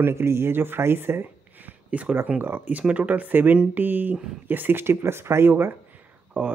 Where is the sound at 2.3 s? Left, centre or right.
Right.